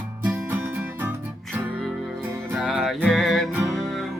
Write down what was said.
주 나의 눈.